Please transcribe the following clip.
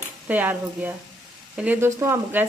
तैयार हो गया। चलिए दोस्तों, अब गैस।